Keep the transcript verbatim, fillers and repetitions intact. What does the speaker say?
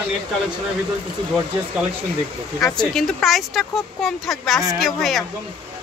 Net কালেকশনের ভিতর কিছু গর্জিয়াস কালেকশন দেখবো, ঠিক আছে? আচ্ছা, কিন্তু প্রাইসটা খুব কম থাকবে আজকেও ভাইয়া। একদম।